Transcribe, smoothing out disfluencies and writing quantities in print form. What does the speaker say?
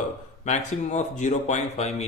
Maximum of 0.5